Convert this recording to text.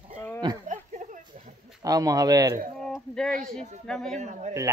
Vamos a ver. Oh, Daisy, la misma.